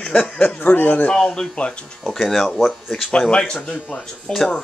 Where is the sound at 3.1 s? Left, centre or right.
Left.